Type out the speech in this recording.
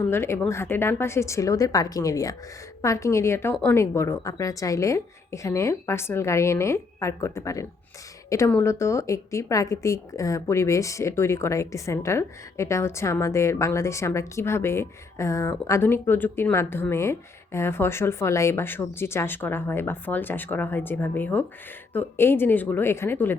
সুন্দর এবং হাতের ডান পাশে ছিল ওদের parking area. Parking এরিয়াটাও অনেক বড়, আপনারা চাইলে এখানে পার্সোনাল গাড়ি এনে পার্ক করতে পারেন। এটা মূলত একটি প্রাকৃতিক পরিবেশ তৈরি করা একটি সেন্টার। এটা হচ্ছে আমাদের বাংলাদেশে আমরা কিভাবে আধুনিক প্রযুক্তির মাধ্যমে ফসল ফলাই বা সবজি চাষ করা হয় বা ফল চাষ করা হয় যেভাবেই হোক, তো এই জিনিসগুলো এখানে তুলে।